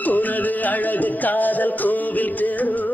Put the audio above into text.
உனது அழகு காதல் கோவில் தெரு.